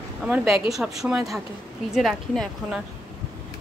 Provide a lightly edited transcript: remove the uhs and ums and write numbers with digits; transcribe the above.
আমার ব্যাগে সব সময় থাকে, ফ্রিজে রাখি না এখন আর।